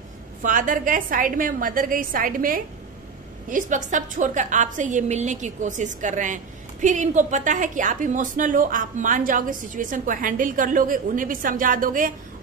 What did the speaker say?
Father गए side में, mother गई साइड में, इस वक्त सब छोड़कर आपसे ये मिलने की कोशिश कर रहे हैं। फिर इनको पता है कि आप इमोशनल हो, आप मान जाओगे, सिचुएशन को हैंडल कर लोगे, उन्हें भी समझा दोगे।